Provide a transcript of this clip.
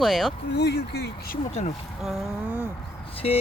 거예요? 이렇게 심었잖아. 아. 세.